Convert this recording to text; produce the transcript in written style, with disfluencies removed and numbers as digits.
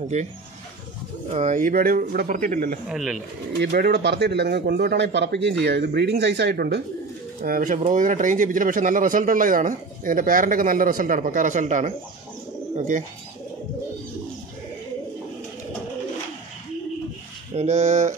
Okay, ഈ bird ഇവിടെ പറത്തിയിട്ടില്ലല്ലോ? ഇല്ല. ഈ ബേഡ് ഇവിടെ പറത്തിയിട്ടില്ല. നിങ്ങൾ കൊണ്ടുപോയിട്ടാണെങ്കിൽ പറപ്പിക്കുകയും ചെയ്യാം. ഇത് ബ്രീഡിങ് സൈസ് ആയിട്ടുണ്ട്. പക്ഷേ ബ്രോ ഇതിനെ ട്രെയിൻ ചെയ്യിപ്പിച്ചില്ല. പക്ഷേ നല്ല റിസൾട്ടുള്ള ഇതാണ്. ഇതിന്റെ പാരന്റൊക്കെ നല്ല റിസൾട്ടാണ്, പക്കാ റിസൾട്ടാണ്. ഓക്കെ, ഇതിന്റെ.